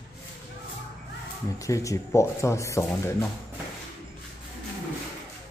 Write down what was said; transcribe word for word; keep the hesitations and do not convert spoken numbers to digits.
Mình chơi chỉ bỏ cho sọ để nó.